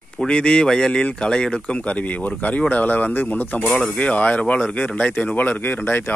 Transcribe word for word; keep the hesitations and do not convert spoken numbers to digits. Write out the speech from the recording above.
புழுதி வயலில் களை எடுக்கும் கருவி. ஒரு கருவியோட விலை வந்து முந்நூற்றம்பது ரூபாவில் இருக்குது, ஆயிரம் ரூபாயில் இருக்குது, ரெண்டாயிரத்தி ஐநூறுரூவாவில் இருக்குது, ரெண்டாயிரத்தி.